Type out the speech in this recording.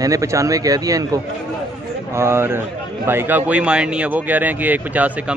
मैंने 95 कह दिया इनको और भाई का कोई माइंड नहीं है, वो कह रहे हैं कि 1.50 से कम।